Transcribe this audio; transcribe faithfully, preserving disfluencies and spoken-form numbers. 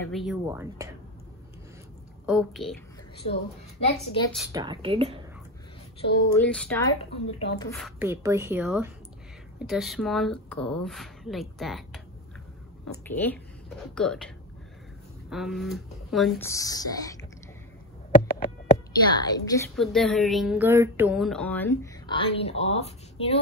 You want. Okay, so let's get started. So we'll start on the top of paper here with a small curve like that. Okay, good. Um, one sec. Yeah, I just put the ringer tone on, I mean off. You know.